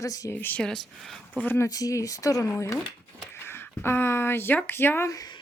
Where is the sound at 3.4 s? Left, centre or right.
Left.